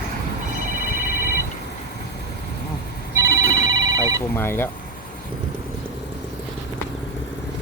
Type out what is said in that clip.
ใครโทรมาอีกแล้ว